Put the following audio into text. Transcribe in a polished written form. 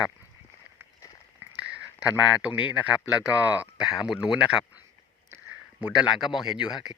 ถัดมาตรงนี้นะครับ แล้วก็ไปหาหมุดนู้นนะครับ หมุดด้านหลังก็มองเห็นอยู่ฮะ